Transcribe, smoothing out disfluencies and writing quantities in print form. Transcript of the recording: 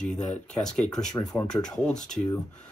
That Cascade Christian Reformed Church holds to.